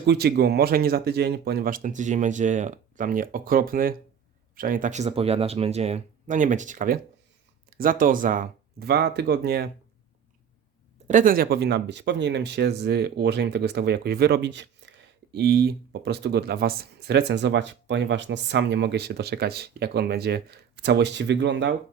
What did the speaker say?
Oczekujcie go może nie za tydzień, ponieważ ten tydzień będzie dla mnie okropny. Przynajmniej tak się zapowiada, że będzie, no nie będzie ciekawie. Za to za 2 tygodnie recenzja powinna być. Powinienem się z ułożeniem tego zestawu jakoś wyrobić i po prostu go dla Was zrecenzować, ponieważ no sam nie mogę się doczekać, jak on będzie w całości wyglądał.